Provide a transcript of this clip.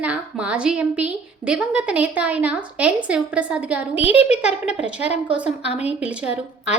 మాజీ ఎంపీ దివంగత నేత అయిన ఎన్ శివప్రసాద్ గారు టీడీపీ తరపున ప్రచారం కోసం ఆమెని పిలిచారు.